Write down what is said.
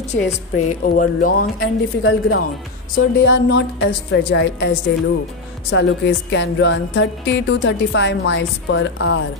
Chase prey over long and difficult ground, so they are not as fragile as they look. Salukis can run 30 to 35 miles per hour.